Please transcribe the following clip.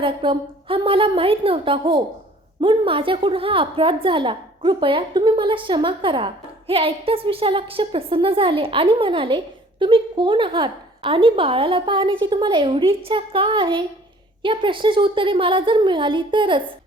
पराक्रम हा मला माहीत नव्हता हो, म्हणून माझ्याकडून हा अपराध झाला. कृपया तुम्ही मला क्षमा करा. हे ऐकताच विशालाक्ष प्रसन्न झाले आणि म्हणाले, तुम्ही कोण आहात आणि बाळाला पाहण्याची तुम्हाला एवढी इच्छा का आहे? या प्रश्नाची उत्तरे मला जर मिळाली तरच.